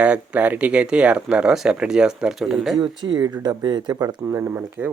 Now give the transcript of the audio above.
క్లారిటీగా అయితే ఏరుతున్నారు, సెపరేట్ చేస్తున్నారు చూడండి. కేజీ వచ్చి 7.70 అయితే పడుతుందండి మనకి.